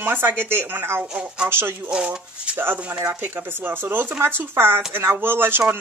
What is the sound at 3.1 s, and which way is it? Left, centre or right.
Speech, right.